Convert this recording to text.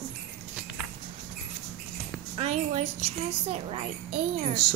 I was just it right there.